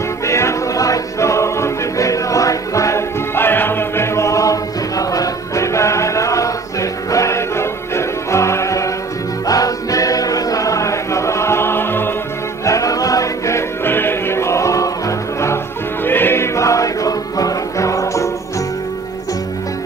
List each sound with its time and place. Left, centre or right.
0.3 s music: left
3.3 s music: left
12.6 s music: left